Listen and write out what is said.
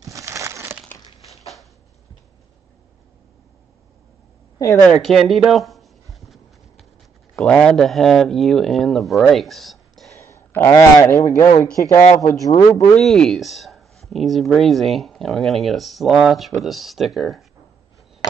Hey there, Candido. Glad to have you in the breaks. All right, here we go. We kick off with Drew Brees. Easy breezy. And we're going to get a slotch with a sticker.